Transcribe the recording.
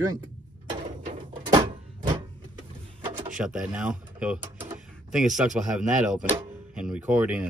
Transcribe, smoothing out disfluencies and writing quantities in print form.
Drink. Shut that now. I think it sucks about having that open and recording.